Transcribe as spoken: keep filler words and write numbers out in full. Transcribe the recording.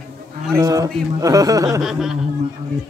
Allahumma.